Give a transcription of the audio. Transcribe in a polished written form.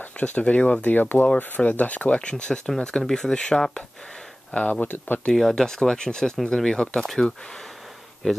Just a video of the blower for the dust collection system that's going to be for this shop. What the dust collection system is going to be hooked up to is